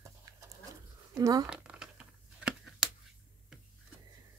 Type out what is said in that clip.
No.